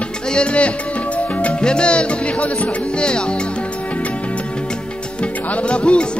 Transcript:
يا الريح كمال بكري خونا سمح منايا على بلابوس.